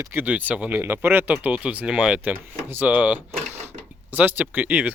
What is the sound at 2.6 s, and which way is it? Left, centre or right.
Speech, right.